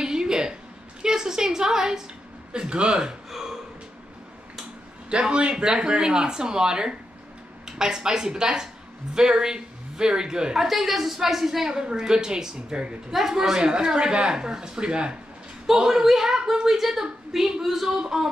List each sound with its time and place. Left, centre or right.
0.0 s a sound: centre
1.0 s a woman's voice: centre
3.3 s gasp: centre
5.1 s a woman's voice: right; by 11.7 s centre
11.7 s speech: centre
13.1 s a woman's voice: centre
13.4 s speech: centre
15.6 s a woman's voice: centre